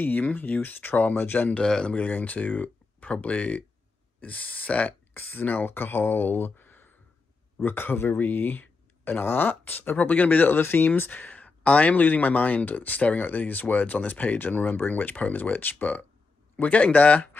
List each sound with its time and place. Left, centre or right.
0.0 s speech: left
1.5 s speech: centre